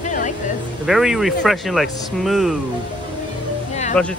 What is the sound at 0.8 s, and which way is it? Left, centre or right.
Speech, centre.